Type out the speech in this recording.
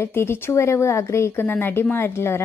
തിരിച്ചുവരവ് ആഗ്രഹിക്കുന്ന നടിമാരിലൊരാളാണ്.